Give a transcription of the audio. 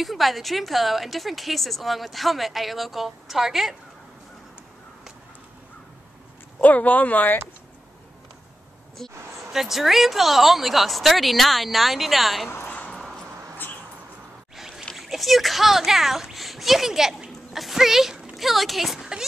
You can buy the Dream Pillow and different cases along with the helmet at your local Target or Walmart. The Dream Pillow only costs $39.99. If you call now, you can get a free pillowcase of